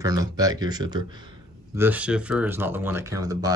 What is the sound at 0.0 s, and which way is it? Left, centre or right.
Speech, centre.